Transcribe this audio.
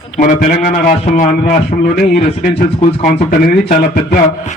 మన తెలంగాణ రాష్ట్రంలో, ఆంధ్ర రాష్ట్రంలోనే ఈ residential schools concept అనేది చాలా పెద్ద.